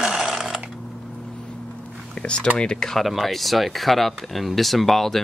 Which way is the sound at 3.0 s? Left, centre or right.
Centre.